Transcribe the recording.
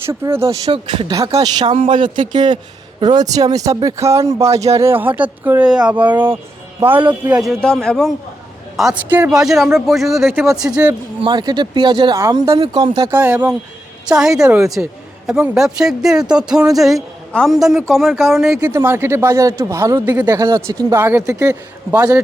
সুপ্রিয় দর্শক, ঢাকা শ্যামবাজার থেকে রয়েছে আমি সাব্বির খান। বাজারে হঠাৎ করে আবারও বাড়লো পেঁয়াজের দাম এবং আজকের বাজার আমরা পর্যন্ত দেখতে পাচ্ছি যে মার্কেটে পেঁয়াজের আমদানি কম থাকা এবং চাহিদা রয়েছে এবং ব্যবসায়িকদের তথ্য অনুযায়ী আমদানি কমের কারণেই কিন্তু মার্কেটে বাজার একটু ভালোর দিকে দেখা যাচ্ছে কিংবা আগের থেকে বাজারে।